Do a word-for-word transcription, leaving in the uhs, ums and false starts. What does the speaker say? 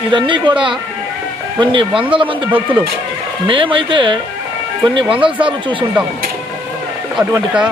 ఇదన్నీ కూడా కొన్ని వందల మంది భక్తులు, మేమైతే కొన్ని వందల సార్లు చూసుంటాం అటువంటి.